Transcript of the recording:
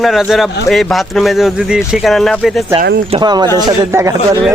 আপনারা যারা এই বাথরুমে যদি ঠিকানা না পেতে চান তো আমাদের সাথে দেখা করবেন।